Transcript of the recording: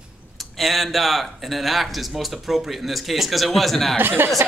And an act is most appropriate in this case because it was an act.